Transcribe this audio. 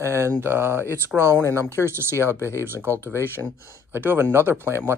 And it's grown, and I'm curious to see how it behaves in cultivation. I do have another plant much